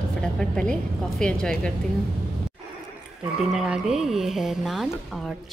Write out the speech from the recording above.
तो फटाफट पहले कॉफ़ी एंजॉय करती हूँ। तो डिनर आ गई, ये है नान और।